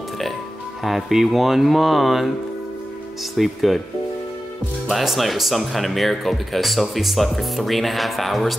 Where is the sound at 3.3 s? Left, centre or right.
Centre.